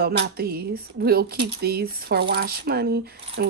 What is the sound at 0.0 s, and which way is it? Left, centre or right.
Speech, right.